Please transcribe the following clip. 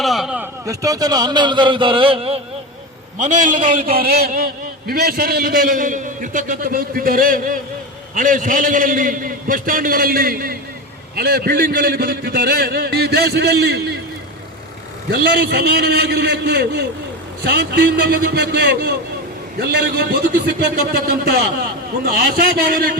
ಎಷ್ಟೋ ಜನ ಅನ್ನ ಇಲ್ಲದವರು ಇದ್ದಾರೆ, ಮನೆ ಇಲ್ಲದವರು ಇದ್ದಾರೆ, ನಿವೇಶನ ಇಲ್ಲದೆ ಇರ್ತಕ್ಕಂಥ ಬದುಕ್ತಿದ್ದಾರೆ. ಹಳೆ ಶಾಲೆಗಳಲ್ಲಿ, ಬಸ್ ಸ್ಟ್ಯಾಂಡ್ಗಳಲ್ಲಿ, ಹಳೆ ಬಿಲ್ಡಿಂಗ್ಗಳಲ್ಲಿ ಬದುಕ್ತಿದ್ದಾರೆ. ಈ ದೇಶದಲ್ಲಿ ಎಲ್ಲರೂ ಸಮಾನವಾಗಿರಬೇಕು, ಶಾಂತಿಯಿಂದ ಬದುಕಬೇಕು, ಎಲ್ಲರಿಗೂ ಬದುಕು ಸಿಗ್ಬೇಕಂತಕ್ಕಂಥ ಒಂದು ಆಶಾಭಾವನೆ.